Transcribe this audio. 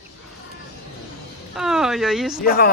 哦，有意思。你好。